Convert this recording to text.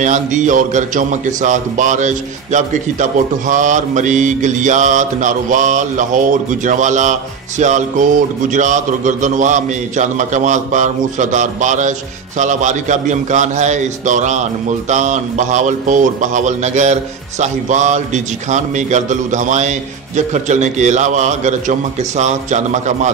आंधी और गरज चमक के साथ बारिश, जबकि खीता पोटोहार, मरी, गलियात, नारोवाल, लाहौर, गुजरांवाला, सियालकोट, गुजरात और गर्दनवा में चंद मकामात पर मूसलाधार बारिश, सालाबारी का भी इम्कान है। इस दौरान मुल्तान, बहावलपुर, बहावल नगर, साहिवाल, डीजी खान में गर्दलूद हवाएं, जखर चलने के अलावा गरज चमक के साथ चंद मकामात।